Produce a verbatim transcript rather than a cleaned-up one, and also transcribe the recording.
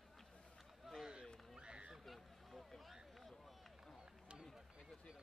No, dicen que Boca. Eso sí.